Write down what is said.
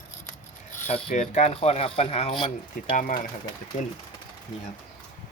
ถ้าเกิดการคลอนนะครับ ปัญหาของมันที่ตามมานะครับ ก็จะเป็น นี่ครับ